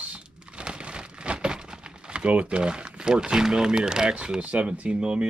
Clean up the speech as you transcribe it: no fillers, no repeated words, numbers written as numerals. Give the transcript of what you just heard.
Go with the 14 millimeter hex for the 17 millimeter.